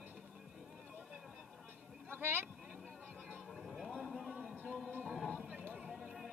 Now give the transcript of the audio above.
Okay. 1 minute until movement.